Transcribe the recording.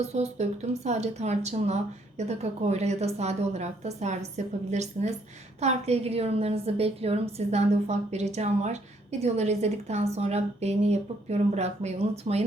Sos döktüm. Sadece tarçınla ya da kakaoyla ya da sade olarak da servis yapabilirsiniz. Tarifle ilgili yorumlarınızı bekliyorum. Sizden de ufak bir ricam var. Videoları izledikten sonra beğeni yapıp yorum bırakmayı unutmayın.